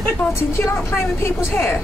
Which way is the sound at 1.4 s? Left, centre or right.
Left.